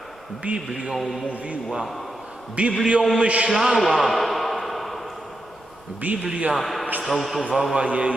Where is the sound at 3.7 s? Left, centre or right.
Centre.